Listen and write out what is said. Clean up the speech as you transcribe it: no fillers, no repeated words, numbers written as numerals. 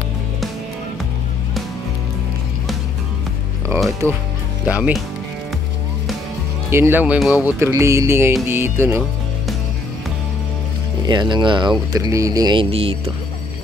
Oh, ito. Dami. Yun lang, may mga water lily ngayon dito, no? Yan ang water lily ngayon dito.